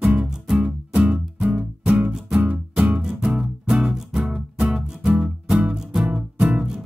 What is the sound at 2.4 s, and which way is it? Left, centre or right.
Music, right.